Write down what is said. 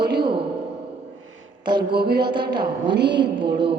হলেও তার গভীরতাটা অনেক বড়।